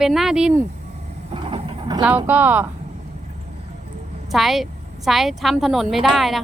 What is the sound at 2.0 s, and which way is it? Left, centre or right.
Speech, centre.